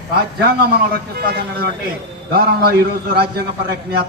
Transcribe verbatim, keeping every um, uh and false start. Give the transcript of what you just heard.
రాజ్యాంగం మనం రక్షిస్తుంది అన్నటువంటి ధోరణిలో ఈ రోజు రాజ్యాంగ పరిరక్షణ యాత్ర.